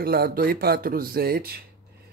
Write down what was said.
La 2,40.